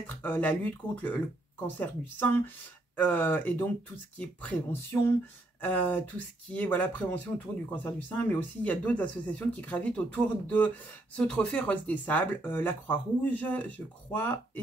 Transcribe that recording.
La lutte contre le cancer du sein, et donc tout ce qui est prévention, tout ce qui est voilà, prévention autour du cancer du sein, mais aussi il y a d'autres associations qui gravitent autour de ce trophée Rose des Sables, la Croix-Rouge, je crois,